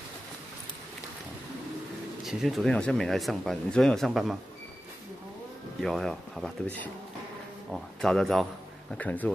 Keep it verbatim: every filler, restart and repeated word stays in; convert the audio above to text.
秦轩昨天好像没来上班，你昨天有上班吗？有有，好吧，对不起。哦，找找找，那可能是我。